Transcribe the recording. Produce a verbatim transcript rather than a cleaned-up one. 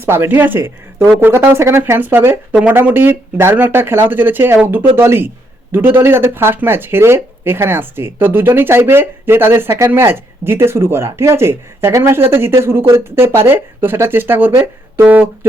পাবে, ঠিক আছে? তো কলকাতাও সেখানে ফ্যান্স পাবে। তো মোটামুটি দারুণ একটা খেলা হতে চলেছে এবং দুটো দলই দুটো দলই তাদের ফার্স্ট ম্যাচ হেরে এখানে আসছে। তো দুজনেই চাইবে যে তাদের সেকেন্ড ম্যাচ জিতে শুরু করা, ঠিক আছে? সেকেন্ড ম্যাচটা যাতে জিতে শুরু করতে পারে, তো সেটা চেষ্টা করবে। তো।